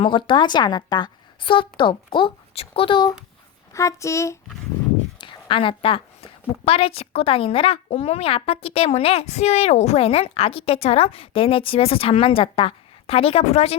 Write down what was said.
아무것도 하지 않았다. 수업도 없고 축구도 하지 않았다. 목발을 짚고 다니느라 온몸이 아팠기 때문에 수요일 오후에는 아기 때처럼 내내 집에서 잠만 잤다. 다리가 부러진